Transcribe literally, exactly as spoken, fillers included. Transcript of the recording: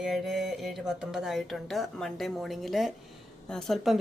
ഏഴ് ഏഴ് പത്തൊമ്പതായിട്ടുണ്ട്. മൺഡേ മോർണിംഗിലെ സ്വല്പം.